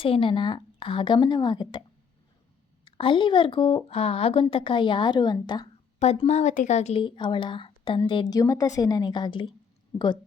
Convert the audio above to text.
ಸೇನನ ಆಗಮನವಾಗುತ್ತೆ. ಅಲ್ಲಿವರೆಗೂ ಆ ಆಗುಂತಕ ಯಾರು ಅಂತ ಪದ್ಮಾವತಿಗಾಗಲಿ ಅವಳ ತಂದೆ ದ್ಯುಮತ ಸೇನನಿಗಾಗಲಿ ಗೊತ್ತೇ.